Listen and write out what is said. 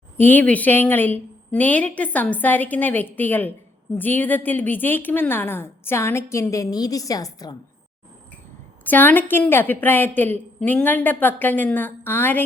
ഈ വിഷയങ്ങളിൽ നേരിട്ട് സംസാരിക്കുന്ന വ്യക്തികൾ ജീവിതത്തിൽ വിജയിക്കുമെന്നാണ് ചാണക്യന്റെ നീതിശാസ്ത്രം. ചാണക്യന്റെ അഭിപ്രായത്തിൽ നിങ്ങളുടെ പക്കൽ നിന്ന്.